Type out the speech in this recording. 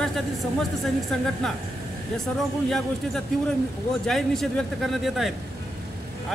महाराष्ट्रातील समस्त सैनिक संघटना या सर्वांकडून या गोष्टीचा तीव्र व जाहीर निषेध व्यक्त करण्यात येत आहेत.